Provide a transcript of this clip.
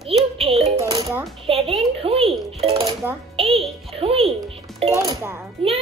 You pay. There you go. 7 coins. There you go. 8 coins. There you go.